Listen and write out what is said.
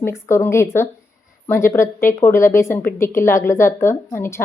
Mix करून घ्यायचं, म्हणजे प्रत्येक फोडीला बेसन पीठ देखील लागलं जातं आणि छान.